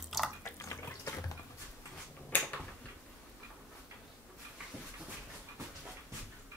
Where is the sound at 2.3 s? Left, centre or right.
Left.